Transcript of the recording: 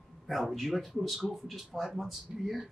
Now, would you like to go to school for just 5 months a year?